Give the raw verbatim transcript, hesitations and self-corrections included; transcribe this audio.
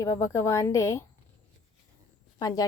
ശിവഭഗവാന്റെ പഞ്ചാ.